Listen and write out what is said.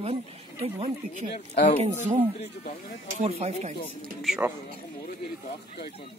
Take one picture. You can zoom 4 or 5 times. Sure.